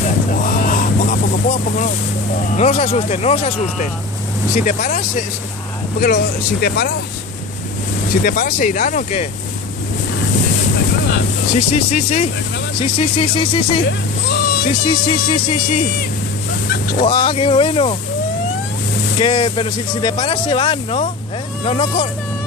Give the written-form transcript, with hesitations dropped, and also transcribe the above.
Poco a poco, poco a poco, no. No los asustes, no los asustes. Si te paras, si te paras se irán o qué? Sí. Sí. Sí. Sí. Sí. ¡Guau, qué bueno! Pero si te paras se van, ¿no? ¿Eh? No, no.